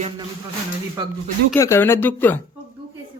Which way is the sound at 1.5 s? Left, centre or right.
Centre.